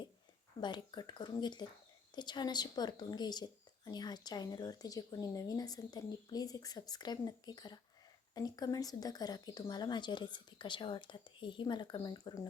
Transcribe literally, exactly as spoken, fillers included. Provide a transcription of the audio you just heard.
बारीक कट करून घेतलेत, ते छान असे परतून घ्यायचेत. आणि हा चॅनलवरती जे कोणी नवीन असेल त्यांनी प्लीज एक सबस्क्राईब नक्की करा आणि कमेंटसुद्धा करा की तुम्हाला माझ्या रेसिपी कशा वाटतात, हेही मला कमेंट करून.